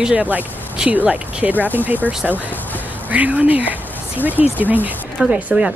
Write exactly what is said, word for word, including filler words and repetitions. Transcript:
Usually have like cute like kid wrapping paper, so we're gonna go in there, see what he's doing. Okay, so we have